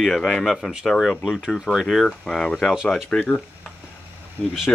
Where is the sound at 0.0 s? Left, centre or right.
Centre.